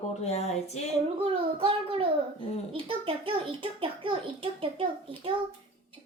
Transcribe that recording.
고루야, 알지? 골고루 골고루. 응. 이쪽 저쪽 이쪽 저쪽 이쪽 저쪽 이쪽.